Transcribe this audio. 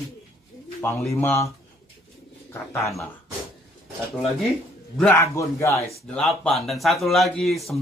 Panglima Katana. Satu lagi Dragon guys, 8. Dan satu lagi.